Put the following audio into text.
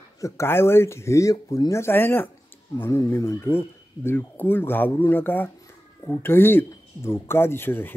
तर काय वाईट, हे एक पुण्यच आहे ना. म्हणून मी म्हणतो बिलकुल घाबरू नका. कुठंही धोका दिसत असेल.